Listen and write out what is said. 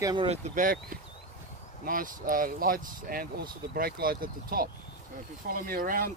Camera at the back, nice lights, and also the brake light at the top. So if you follow me around.